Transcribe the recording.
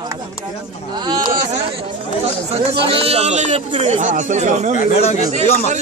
అసలు.